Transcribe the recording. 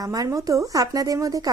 আমার মতো আপনাদের মধ্যে।